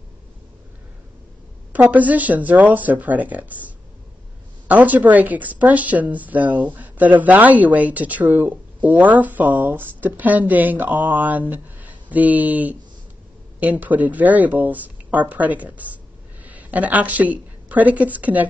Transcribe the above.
Propositions are also predicates. Algebraic expressions, though, that evaluate to true or false depending on the inputted variables are predicates. And actually, predicates connect